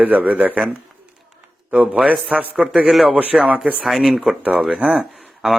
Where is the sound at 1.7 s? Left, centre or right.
Right.